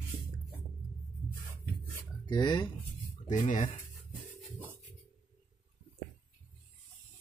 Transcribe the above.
Oke, seperti ini ya.